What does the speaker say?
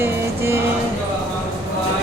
যে।